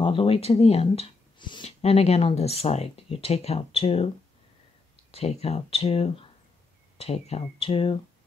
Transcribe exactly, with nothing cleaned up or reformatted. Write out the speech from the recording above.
All the way to the end. And again on this side, you take out two, take out two, take out two.